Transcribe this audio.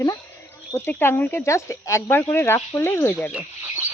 না, প্রত্যেকটা আঙুলকে জাস্ট একবার করে রাফ করলেই হয়ে যাবে।